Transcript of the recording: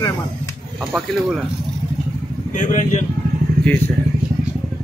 रहमान। आपा के लिए बोला? देवरंजन। जी सर।